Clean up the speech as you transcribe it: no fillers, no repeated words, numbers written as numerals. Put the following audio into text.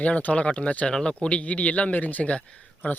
சரியான சோளக்காட்டு மேட்சை நல்லா கொடி கீடி எல்லாமே இருந்துச்சுங்க. ஆனால்.